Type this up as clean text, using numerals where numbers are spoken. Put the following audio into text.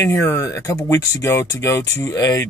In here a couple weeks ago to go to a